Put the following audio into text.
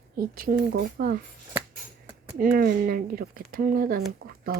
이 친구가 맨날 맨날 이렇게 탐나다는 꼭 나와.